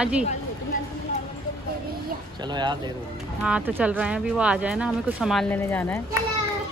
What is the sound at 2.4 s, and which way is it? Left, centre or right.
Speech, centre.